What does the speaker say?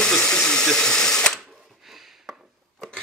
Das ist.